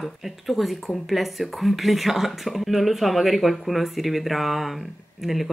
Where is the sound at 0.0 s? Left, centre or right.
Centre.